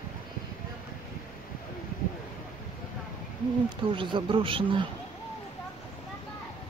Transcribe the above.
Тоже заброшенная.